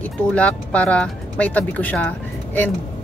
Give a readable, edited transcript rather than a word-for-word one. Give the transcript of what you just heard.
Itulak para maitabi ko siya. And